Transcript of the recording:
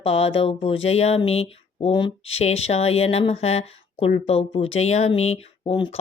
பாதௌ பூஜயாமி. ஓம் சேஷாய நமக. குல்பௌ பூஜயாமி. ஓம்.